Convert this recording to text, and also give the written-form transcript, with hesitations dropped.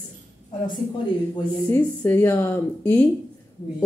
Alors, c'est quoi les voyelles? 6, il y a I, Oui.